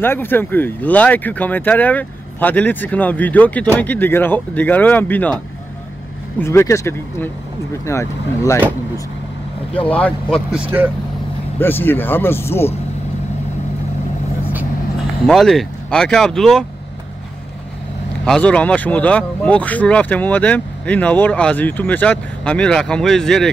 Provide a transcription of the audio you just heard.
Нагуфтем, ки лайк, комментария, поделиться кунам видео, ки то ин ки дигароям бинанд. Узбекешка, узбек не лайк. Aka, лайк, подписка besinglar, hammasi zo'r. Мали, ака Абдулло, ҳазор раҳмат шумода. Мо хушрӯ рафтем, омадем. Ин навор аз Ютуб мешавад. Ҳамин рақамҳои зери.